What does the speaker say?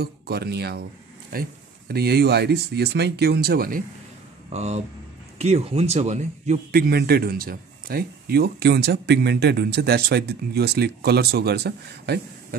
Cornea हो है। अनि यही हो आइरिस। यसमै के हुन्छ भने यो पिगमेन्टेड हुन्छ है। यो के हुन्छ? पिगमेन्टेड हुन्छ। That's why यसले कलर सो गर्छ है।